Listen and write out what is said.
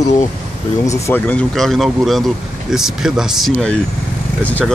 Pegamos o flagrante de um carro inaugurando esse pedacinho aí. A gente agora